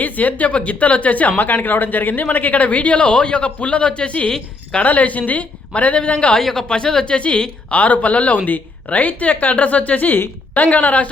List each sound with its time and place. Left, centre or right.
0.0 s speech: left
1.4 s speech: left
6.4 s speech: centre
6.7 s a woman's voice: left
7.7 s speech: left